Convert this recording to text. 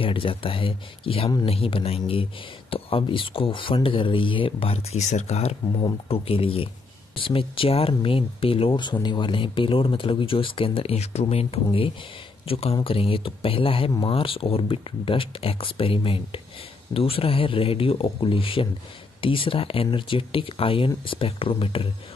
हट जाता है कि हम नहीं बनाएंगे। तो अब इसको फंड कर रही है भारत की सरकार मोम 2 के लिए। इसमें 4 मेन पेलोड्स होने वाले हैं। पेलोड मतलब कि जो इसके अंदर इंस्ट्रूमेंट होंगे जो काम करेंगे। तो पहला है Mars orbit dust experiment, दूसरा है रेडियो ओकुलेशन, तीसरा energetic ion spectrometer.